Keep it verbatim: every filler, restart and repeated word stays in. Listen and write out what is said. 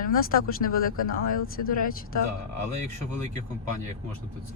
У нас також невелика на I E L T S, до речі, так. Да, але якщо в великих компаніях можна, то це.